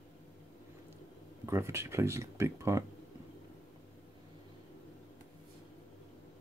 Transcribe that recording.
Gravity plays a big part.